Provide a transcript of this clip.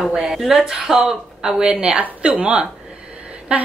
အဝဲလၢ top အဝဲန့ၣ်အသုးမး တၢ်